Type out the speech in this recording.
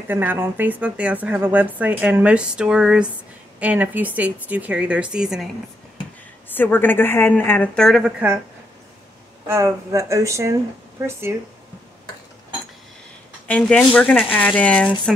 Check them out on Facebook. They also have a website, and most stores in a few states do carry their seasonings. So we're going to go ahead and add a third of a cup of the Ocean Pursuit. And then we're going to add in some